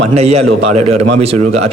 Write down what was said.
2ရက်လို့ပါတဲ့အတွက်ဓမ္မမိတ်ဆွေတို့က